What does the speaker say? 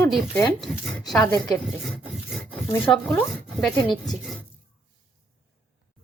Different স্বাদের ক্ষেত্রে। আমি সবগুলো বেটে নিচ্ছি।